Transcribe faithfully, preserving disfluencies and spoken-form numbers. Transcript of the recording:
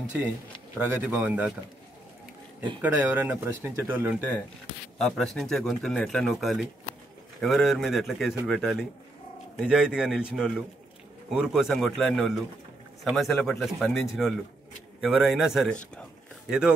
నుంచి ప్రగతి భవన్ దాకా ఎక్కడ ఎవరైనా ప్రశ్నించేటోళ్ళు ఉంటే ఆ ప్రశ్నించే గొంతుల్ని ఎట్లా నొక్కాలి, ఎవరెవరి మీద ఎట్లా కేసులు పెట్టాలి, నిజాయితీగా నిలిచిన వాళ్ళు, ఊరు కోసం కొట్లాడిన వాళ్ళు, సమస్యల పట్ల స్పందించిన వాళ్ళు ఎవరైనా సరే ఏదో.